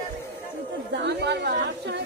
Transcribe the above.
তুই তো জানিস সবসময়।